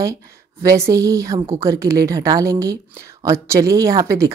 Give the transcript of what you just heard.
वैसे ही हम कुकर की लिड हटा लेंगे। और चलिए यहाँ पे दिखा।